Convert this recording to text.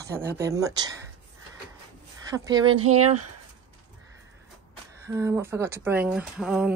I think they'll be much happier in here. What have I got to bring?